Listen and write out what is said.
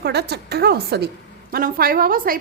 కూడా చక్కగా వస్తుంది. మనం 5 అవర్స్.